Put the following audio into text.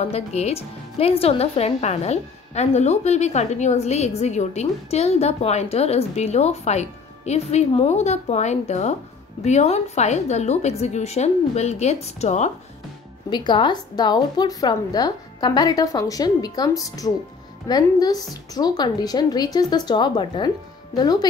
On the gauge placed on the front panel, and the loop will be continuously executing till the pointer is below 5. If we move the pointer beyond 5, the loop execution will get stopped because the output from the comparator function becomes true. When this true condition reaches the stop button, the loop